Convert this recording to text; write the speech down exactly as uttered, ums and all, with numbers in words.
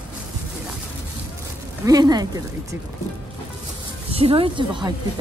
ちら見えないけど、いちご、白いちご入ってた。